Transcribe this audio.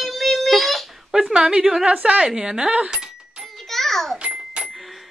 What's Mommy doing outside, Hannah? Let's go.